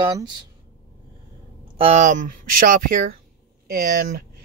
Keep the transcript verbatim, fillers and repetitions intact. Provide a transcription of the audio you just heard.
Guns um, shop here in.